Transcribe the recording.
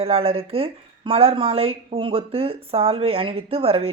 செயலாளருக்கு மலர் மாலை, பூங்கொத்து, சால்வை அணிவித்து வரவேற்றார்.